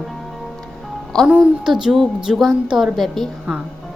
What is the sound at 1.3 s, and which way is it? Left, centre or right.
Speech, centre.